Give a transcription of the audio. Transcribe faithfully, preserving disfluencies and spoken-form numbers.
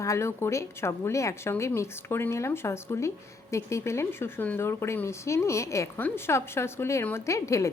ভালো করে সবগুলি একসঙ্গে মিক্সড করে নিলাম সসগুলি। দেখতেই পেলেন, খুব সুন্দর করে মিশিয়ে নিয়ে এখন সব সসগুলি এর মধ্যে ঢেলে।